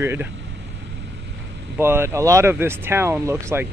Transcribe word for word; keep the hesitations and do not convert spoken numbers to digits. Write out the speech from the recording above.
But a lot of this town looks like